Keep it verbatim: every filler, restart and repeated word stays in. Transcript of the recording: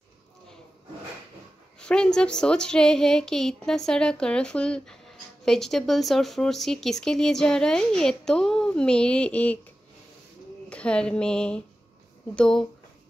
Friends, अब सोच रहे हैं कि इतना सारा कलरफुल वेजिटेबल्स और फ्रूट्स ये किसके लिए जा रहा है। ये तो मेरे एक घर में दो।